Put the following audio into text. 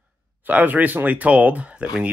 So I was recently told that we need